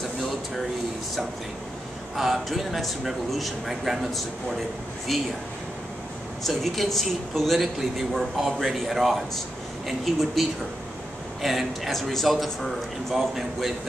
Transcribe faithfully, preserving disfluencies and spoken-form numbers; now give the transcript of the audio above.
A military something. Uh, during the Mexican Revolution, my grandmother supported Villa. So you can see politically they were already at odds, and he would beat her. And as a result of her involvement with